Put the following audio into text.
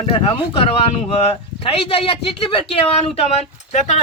હમું કરવાનું હ થઈ જાય યાર, કેટલી ફેર કહેવાનું તમને જતા.